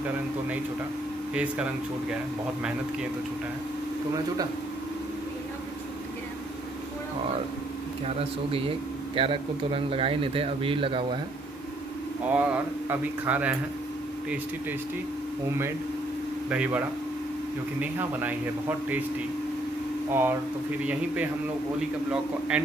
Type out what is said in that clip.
का रंग तो नहीं छूटा, फेस का रंग छूट गया है, बहुत मेहनत किए तो छूटा है। तुम्हारा छूटा? और क्यारा सो गई है, क्यारा को तो रंग लगाए नहीं थे, अभी लगा हुआ है। और अभी खा रहे हैं tasty tasty homemade दही बड़ा, जो कि नेहा बनाई है, बहुत टेस्टी। और तो फिर यहीं पे हम लोग होली का ब्लॉग को एंड।